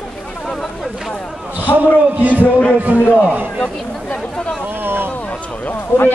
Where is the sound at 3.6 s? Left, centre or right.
Centre.